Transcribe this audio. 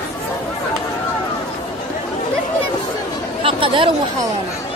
حقا داروا محاولة.